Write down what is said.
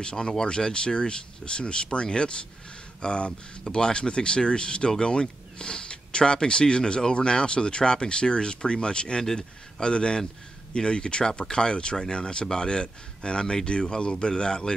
On the Water's Edge series as soon as spring hits. The blacksmithing series is still going. Trapping season is over now, so the trapping series is pretty much ended, other than, you know, you could trap for coyotes right now, and that's about it. And I may do a little bit of that later.